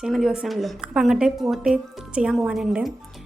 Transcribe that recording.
ചെയ്യുന്ന ദിവസമാണല്ലോ. അപ്പോൾ അങ്ങോട്ട് വോട്ട് ചെയ്യാൻ പോകാനുണ്ട്.